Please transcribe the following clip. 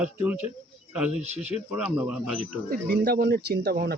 কাজ চলছে, কাজের শেষের পরে আমরা বাজেটটা বলতে পারবো। বৃন্দাবনের চিন্তা ভাবনা।